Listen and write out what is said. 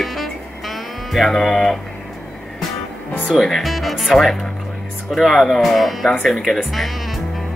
で、すごいね、爽やかな香りです。これは男性向けですね。